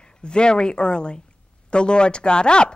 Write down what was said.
Very early. The lords got up.